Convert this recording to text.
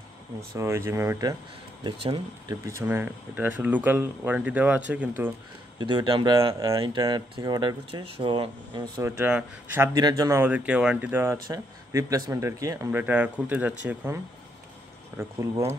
So এই যে মেমোরিটা দেখছেন, এটা পিছনে, এটা আসলে লোকাল ওয়ারেন্টি দেওয়া আছে, কিন্তু যদি ওইটা আমরা ইন্টারনেট থেকে অর্ডার করছি, সো এটা 7 দিনের জন্য আমাদেরকে ওয়ারেন্টি দেওয়া আছে, রিপ্লেসমেন্ট আর কি। আমরা এটা খুলতে যাচ্ছি এখন, এটা খুলবো।